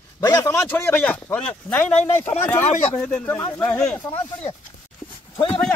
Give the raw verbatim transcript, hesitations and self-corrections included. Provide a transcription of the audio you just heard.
भैया सामान छोड़िए भैया। नहीं नहीं नहीं, सामान छोड़िए भैया, सामान छोड़िए, सामान छोड़िए, छोड़िए भैया।